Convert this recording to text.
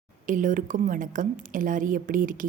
எல்லோருக்கும் வணக்கம். எல்லோரும் எப்படி இருக்கீங்க?